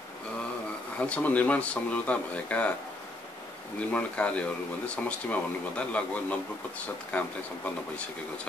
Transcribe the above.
हालसम्म निर्माण सम्झौता भएका निर्माण कार्यहरूमध्ये समष्टिमा भन्नुपर्दा लगभग 90% काम चाहिँ सम्पन्न भइसकेको छ।